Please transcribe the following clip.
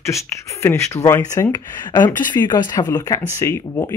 Just finished writing, just for you guys to have a look at and see what